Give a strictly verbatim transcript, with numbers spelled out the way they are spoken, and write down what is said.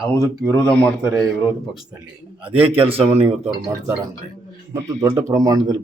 ಯಾವುದಕ್ಕೆ ವಿರೋಧ ಮಾಡ್ತಾರೆ ವಿರೋಧ ಪಕ್ಷದಲ್ಲಿ, ಅದೇ ಕೆಲಸವನ್ನು ಇವತ್ತು ಅವ್ರು ಮಾಡ್ತಾರಂದರೆ ಮತ್ತು ದೊಡ್ಡ ಪ್ರಮಾಣದಲ್ಲಿ.